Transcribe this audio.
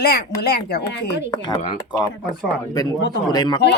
แลง มื้อแลงจะโอเค ครับ กรอบ เป็นผู้ใดมัก